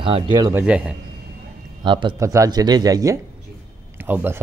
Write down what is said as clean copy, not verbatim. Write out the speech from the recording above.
हाँ, 1:30 बजे है। आप अस्पताल चले जाइए और बस।